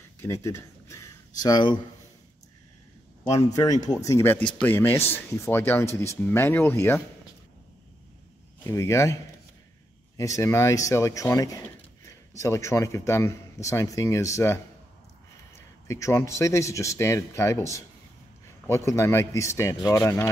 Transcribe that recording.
Connected. So one very important thing about this BMS, if I go into this manual here, here we go, SMA, Selectronic. Selectronic have done the same thing as Victron. See, these are just standard cables. Why couldn't they make this standard? I don't know.